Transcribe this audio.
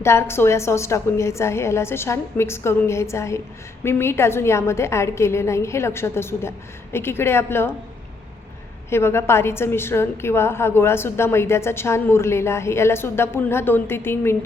Dark soya sauce टाकून घ्यायचा आहे. याला असं छान मिक्स करून घ्यायचं आहे. मी मीठ अजून यामध्ये ॲड केले नाही, हे लक्षात असू द्या. एकीकडे आपलं हे बघा पारीचं मिश्रण किंवा हा गोळासुद्धा मैद्याचा छान मुरलेला आहे. यालासुद्धा पुन्हा 2 ते 3 मिनिटं.